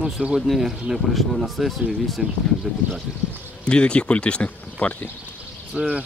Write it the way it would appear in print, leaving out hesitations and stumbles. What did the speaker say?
Ну, сьогодні не прийшло на сесію 8 депутатів. Від яких політичних партій? Це